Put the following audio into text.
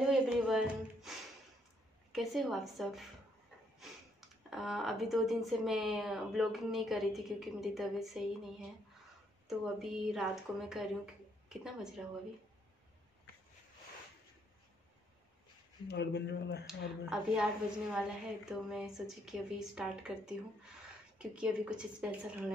Hello everyone, कैसे हो आप सब। अभी 2 दिन से मैं ब्लॉगिंग नहीं कर रही थी क्योंकि मेरी तबीयत सही नहीं है। तो अभी रात को मैं कर रही हूँ। कितना बज रहा हो अभी? 8 बजने वाला है। अभी 8 बजने वाला है। तो मैं सोची कि अभी स्टार्ट करती हूँ क्योंकि अभी कुछ स्पेशल होने।